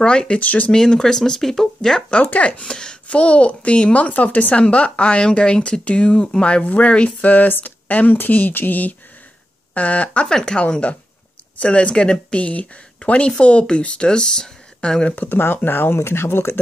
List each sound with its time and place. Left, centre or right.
0.0 s a woman's voice: centre
0.4 s speech: left
0.7 s speech: centre
2.2 s a woman's voice: left
2.6 s a woman's voice: centre
10.2 s speech: centre
10.6 s a woman's voice: left
15.1 s speech: left